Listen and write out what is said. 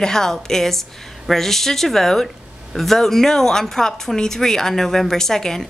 To help is register to vote, vote no on Prop 23 on November 2nd,